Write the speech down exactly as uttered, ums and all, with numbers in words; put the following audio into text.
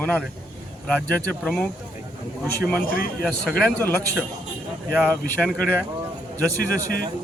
होणार आहे. राज्याचे प्रमुख कृषी मंत्री या सगळ्यांचं लक्ष या विषयांकडे आहे. जशी जशी.